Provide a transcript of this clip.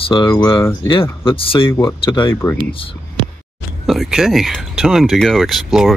So yeah, let's see what today brings. Okay, time to go explore.